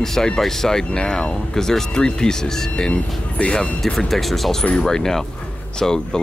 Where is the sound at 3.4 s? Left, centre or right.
Left.